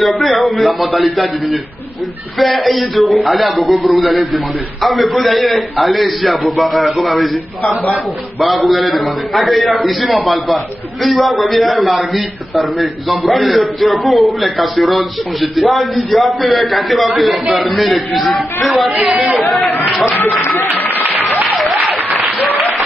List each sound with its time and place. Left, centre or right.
0.0 s a man's voice: centre
8.4 s a man's voice: centre
20.2 s speech: left
20.9 s applause: right
21.5 s applause: centre